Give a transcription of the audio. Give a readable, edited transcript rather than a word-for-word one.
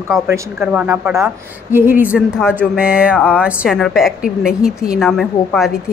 उनका ऑपरेशन करवाना पड़ा। यही रीज़न था जो मैं इस चैनल पे एक्टिव नहीं थी, ना मैं हो पा रही थी।